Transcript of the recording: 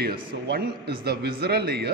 So one is the visceral layer.